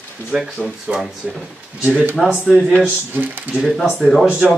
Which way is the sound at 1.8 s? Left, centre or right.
Right.